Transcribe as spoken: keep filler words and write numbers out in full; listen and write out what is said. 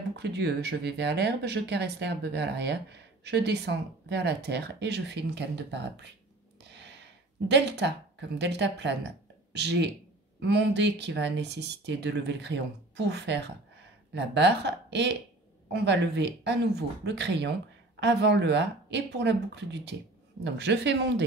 Boucle du E, je vais vers l'herbe, je caresse l'herbe vers l'arrière, je descends vers la terre et je fais une canne de parapluie. Delta, comme deltaplane, j'ai mon D qui va nécessiter de lever le crayon pour faire la barre et on va lever à nouveau le crayon avant le A et pour la boucle du T. Donc je fais mon D.